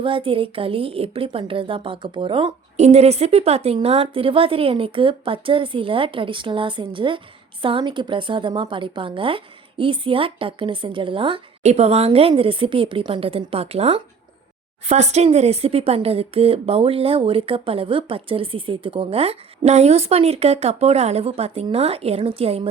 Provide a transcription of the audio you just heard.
திருவாதிரை களி எப்படி பண்ணுறது தான் பார்க்க போகிறோம். இந்த ரெசிபி பார்த்திங்கன்னா திருவாதிரை அன்னைக்கு பச்சரிசியில் ட்ரெடிஷ்னலாக செஞ்சு சாமிக்கு பிரசாதமாக படைப்பாங்க. ஈஸியாக டக்குன்னு செஞ்சிடலாம். இப்போ வாங்க இந்த ரெசிபி எப்படி பண்ணுறதுன்னு பார்க்கலாம். ஃபஸ்ட்டு இந்த ரெசிபி பண்ணுறதுக்கு பவுலில் ஒரு கப் அளவு பச்சரிசி சேர்த்துக்கோங்க. நான் யூஸ் பண்ணியிருக்க கப்போட அளவு பார்த்திங்கன்னா 250.